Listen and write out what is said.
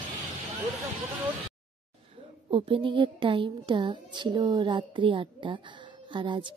ওপেনিংয়ের টাইমটা ছিল রাত্রি 8টা, আর আজ।